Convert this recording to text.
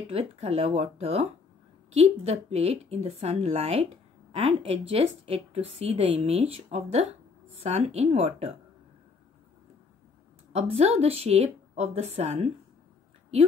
With color water, keep the plate in the sunlight and adjust it to see the image of the sun in water. Observe the shape of the sun. You